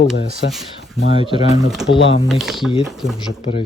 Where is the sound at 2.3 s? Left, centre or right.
Centre.